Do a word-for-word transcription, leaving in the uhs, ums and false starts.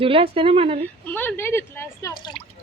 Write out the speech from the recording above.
तुला असते ना म्हणाले. मला नाही घेतलं असतं आपण.